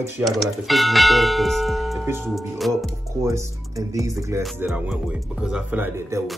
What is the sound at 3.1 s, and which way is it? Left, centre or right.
Speech, centre.